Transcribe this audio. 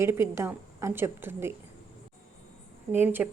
ఏడిపిద్దాం అని చెప్తుంది. నేను.